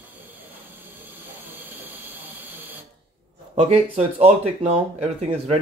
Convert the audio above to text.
Okay, so it's all ticked now. Everything is ready.